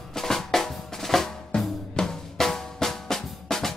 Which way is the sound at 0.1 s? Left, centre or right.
Centre.